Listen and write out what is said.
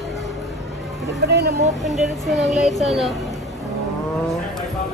Di pa rin na mo open diretso ng lights ana. Oh.